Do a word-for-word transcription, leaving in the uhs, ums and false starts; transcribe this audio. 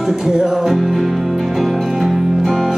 To kill.